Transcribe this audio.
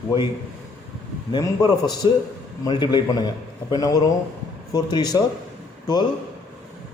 Y. நம்பரை first multiply பண்ணுங்கள். அப்போ என்ன வரும்? 4 3 are 12.